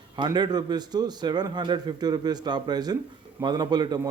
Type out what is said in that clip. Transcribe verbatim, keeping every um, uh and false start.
Hundred rupees to seven hundred fifty rupees top price in Madanapalle tomato.